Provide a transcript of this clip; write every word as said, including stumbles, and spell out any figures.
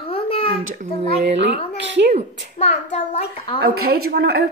And really cute. Mom, like Okay, do you want to open?